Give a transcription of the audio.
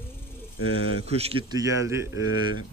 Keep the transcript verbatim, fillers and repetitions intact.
Ee, kuş gitti geldi. Ee,